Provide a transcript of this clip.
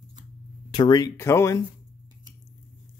Tarik Cohen.